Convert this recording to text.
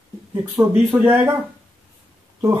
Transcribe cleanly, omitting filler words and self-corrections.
120 हो जाएगा। तो।